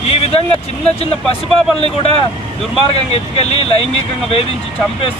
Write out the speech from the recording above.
ఈ విధంగా చిన్న చిన్న పసిపాపల్ని కూడా దుర్మార్గంగా ఎత్తుకెళ్లి లైంగికంగా వేధించి చంపేస్తూ.